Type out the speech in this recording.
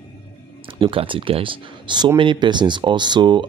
Look at it, guys. So many persons also